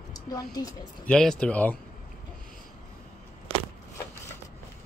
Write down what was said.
You want these bits? Yeah, yes, do it all.